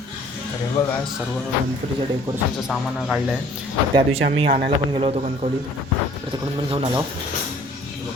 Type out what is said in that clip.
तर हे बघा, सर्व गणपतीच्या डेकोरेशनचं सामान काढलं आहे. त्या दिवशी आम्ही आणायला पण गेलो होतो कणकवलीत, तर तिकडून पण घेऊन आलो.